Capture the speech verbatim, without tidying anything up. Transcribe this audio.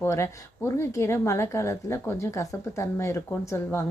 போகிறேன். முருங்கைக்கீரை மழை காலத்தில் கொஞ்சம் கசப்பு தன்மை இருக்கும்னு சொல்லுவாங்க.